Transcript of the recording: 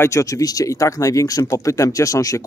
Słuchajcie, oczywiście i tak największym popytem cieszą się